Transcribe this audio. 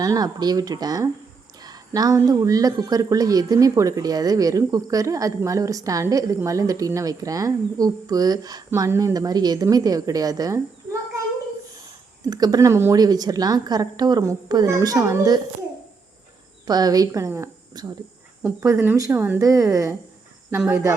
நான் அப்படியே விட்டுட்டேன். நான் வந்து உள்ளே குக்கருக்குள்ளே எதுவுமே போட கிடையாது. வெறும் குக்கரு, அதுக்கு மேலே ஒரு ஸ்டாண்டு, இதுக்கு மேலே இந்த டின்னை வைக்கிறேன். உப்பு, மண் இந்த மாதிரி எதுவுமே தேவை கிடையாது. இதுக்கப்புறம் நம்ம மூடி வச்சிடலாம். கரெக்டாக ஒரு 30 நிமிஷம் வந்து இப்போ வெயிட் பண்ணுங்கள், சாரி, 30 நிமிஷம் வந்து நம்ம இதை.